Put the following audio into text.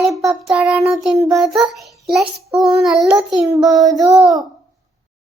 Lollipop ಥರನೂ ತಿನ್ಬೋದು, ಇಲ್ಲ ಸ್ಪೂನಲ್ಲೂ ತಿನ್ಬೋದು.